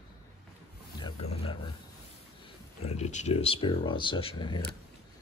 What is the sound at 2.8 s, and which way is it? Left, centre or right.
Speech, left.